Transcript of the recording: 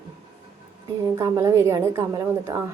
കമല വരികയാണ്. കമല വന്നിട്ട് ആ.